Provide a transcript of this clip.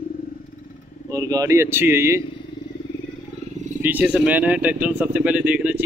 और गाड़ी अच्छी है ये। पीछे से मैन है ट्रैक्टर में सबसे पहले देखना चाहिए।